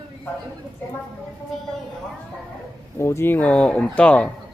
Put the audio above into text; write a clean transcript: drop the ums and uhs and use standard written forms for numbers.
오징어 없다.